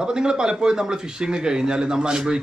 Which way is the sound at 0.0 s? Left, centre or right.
Centre.